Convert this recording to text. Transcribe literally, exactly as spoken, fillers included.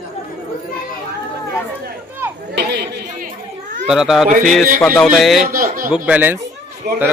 तर आता दुसरी स्पर्धा होत आहे बुक बॅलन्स. तर.